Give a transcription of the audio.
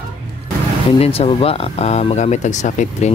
And then sa baba, magamit tag socket.